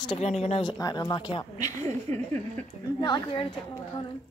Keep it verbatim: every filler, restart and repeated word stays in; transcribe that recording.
Stick it under your nose at night, it'll knock you out. Not like we already took melatonin.